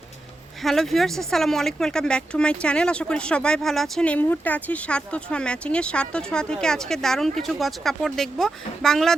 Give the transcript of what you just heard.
Hello viewers, আসসালামু আলাইকুম, welcome back to my channel. আশা করি সবাই ভালো আছেন। এই মুহূর্তে আছি সার্থ ছোঁয়া ম্যাচিংয়ে। সার্থ ছোঁয়া থেকে আজকে দারুণ কিছু গজ কাপড় দেখব। বাংলা।